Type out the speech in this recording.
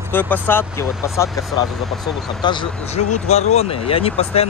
В той посадке, вот посадка сразу за подсолнухом, там живут вороны, и они постоянно